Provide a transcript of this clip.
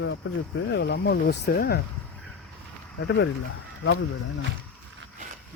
అప్పచెప్పి వాళ్ళ అమ్మ వాళ్ళు వస్తే ఎట్ట పేరు ఇలా లోపల పోయాడు ఆయన.